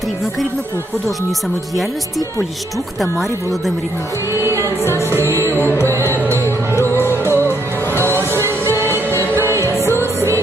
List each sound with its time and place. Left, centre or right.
1.7 s speech: centre
4.3 s music: right
4.8 s music: left
5.3 s music: right
5.5 s music: left
8.4 s music: right
9.8 s music: left